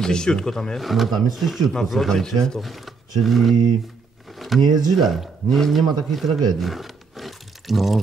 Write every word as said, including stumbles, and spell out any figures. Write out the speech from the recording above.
Czyściutko tam jest. No tam jest czyściutko, Na wlocie słuchajcie. Czysto. Czyli nie jest źle. Nie, nie ma takiej tragedii. No.